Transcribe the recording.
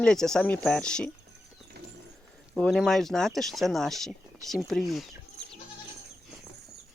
Самі перші. Бо вони мають знати, що це наші. Всім привіт.